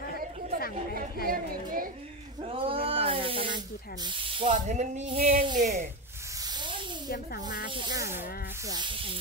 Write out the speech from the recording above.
สั่งไปแผ่น ซีเมนต์บอร์ดนะประมาณกี่แผ่น กวาดให้มันมีแห้งนี่ เตรียมสั่งมาอาทิตย์หน้านะเผื่อแผ่น